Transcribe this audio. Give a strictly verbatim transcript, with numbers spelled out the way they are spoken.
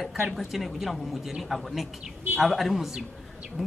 Ko aribwo akeneye kugira ngo umugeni aboneke abe ari muzima.